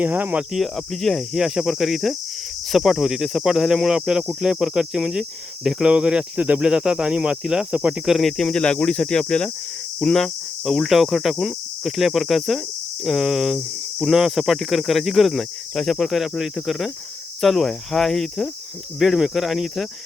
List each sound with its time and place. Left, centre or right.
0.0 s speech: right
0.5 s cricket: centre
1.3 s speech: centre; by 6.7 s right
6.7 s speech: centre
7.7 s speech: right
8.0 s speech: centre
10.0 s cricket: centre